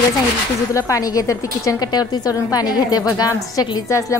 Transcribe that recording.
सांगितलं तुझं तुला पाणी घे, तर ती किचन कट्ट्यावरती चढून पाणी घेते. बघा आमचं चकलीचं असलं.